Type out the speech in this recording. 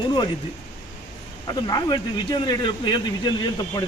ಮೌನವಾಗಿದ್ವಿ. ಅದು ನಾವು ಹೇಳ್ತೀವಿ, ವಿಜೇಂದ್ರ ಯಡಿಯೂರಪ್ಪ ಏನು, ವಿಜೇಂದ್ರ ಏನು ತಪ್ಪು ಮಾಡಿದ್ದಾರೆ?